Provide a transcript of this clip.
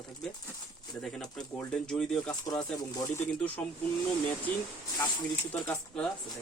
থাকবে। এটা দেখেন আপনার গোল্ডেন জড়ি দিয়ে কাজ করা আছে এবং বডিতে কিন্তু সম্পূর্ণ ম্যাচিং কাশ্মীরি সুতার কাজ করা আছে।